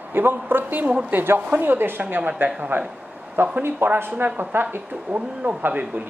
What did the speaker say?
এবং প্রতি মুহূর্তে যখনই ওদের সঙ্গে আমার দেখা হয় তখনই পড়াশোনার কথা একটু অন্যভাবে বলি।